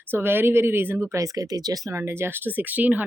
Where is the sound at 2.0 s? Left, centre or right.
Right.